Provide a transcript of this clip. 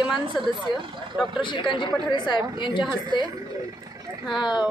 विद्यमान सदस्य डॉक्टर श्रीकांतजी पठारे साहेब यांच्या हस्ते.